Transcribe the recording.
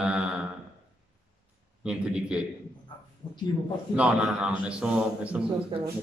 Niente di che. Non ha un motivo particolare. No, no, no, no, nessun.